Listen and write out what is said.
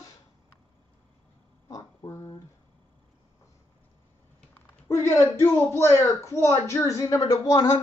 Awkward. We've got a dual player quad jersey number to 100.